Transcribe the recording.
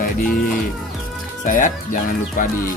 Di sayat, jangan lupa di.